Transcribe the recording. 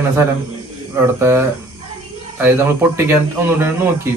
സ്ഥലം അവിടുത്തെ, അതായത് നമ്മൾ പൊട്ടിക്കാൻ ഒന്നുകൂടി നോക്കി.